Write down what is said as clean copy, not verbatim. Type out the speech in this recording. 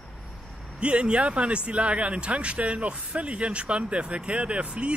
Hier in Japan ist die Lage an den Tankstellen noch völlig entspannt. Der Verkehr, der fließt.